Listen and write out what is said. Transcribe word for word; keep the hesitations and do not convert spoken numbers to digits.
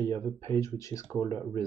You have a page which is called.